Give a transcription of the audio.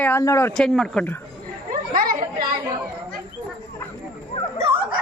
ಅಲ್ಲಿ ನೋಡೋರು ಚೇಂಜ್ ಮಾಡ್ಕೊಂಡ್ರು.